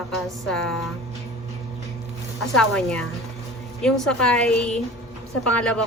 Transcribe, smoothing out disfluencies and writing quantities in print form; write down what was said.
Sa asawa niya. Yung sa pangalawa.